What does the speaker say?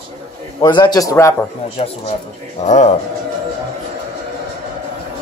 Or is that just the wrapper? No, just the wrapper. Oh.